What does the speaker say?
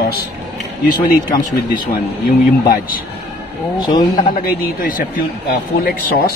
Usually it comes with this one, yung badge. So yung nakalagay dito is a full exhaust.